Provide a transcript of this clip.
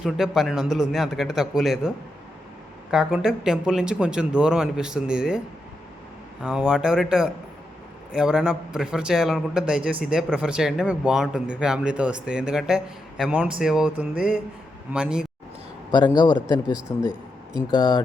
ఉంటే 1200 ఉంది, అంతకంటే తక్కువ లేదు. కాకుంటే టెంపుల్ నుంచి కొంచెం దూరం అనిపిస్తుంది ఇది. What ever it, ఎవరైనా ప్రిఫర్ చేయాలనుకుంటే దయచేసి ఇదే ప్రిఫర్ చేయండి, మీకు బాగుంటుంది ఫ్యామిలీతో వస్తే. ఎందుకంటే అమౌంట్ సేవ్ అవుతుంది, మనీ పరంగా వర్త్ అనిపిస్తుంది. ఇంకా.